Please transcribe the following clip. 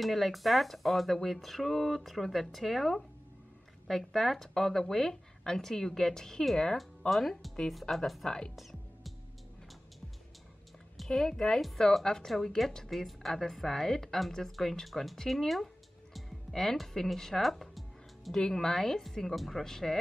Continue like that all the way through the tail, like that all the way until you get here on this other side. Okay guys, so after we get to this other side, I'm just going to continue and finish up doing my single crochet.